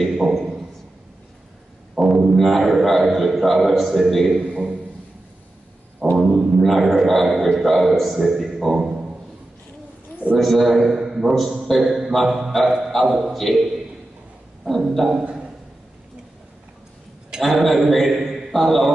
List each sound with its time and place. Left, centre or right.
0.0 s a sound: centre
2.0 s music: centre
2.3 s a man's voice: centre
4.4 s a man's voice: right
6.1 s a sound: centre
6.6 s a man's voice: centre
10.3 s a man's voice: centre
15.0 s a man's voice: centre
17.4 s a man's voice: centre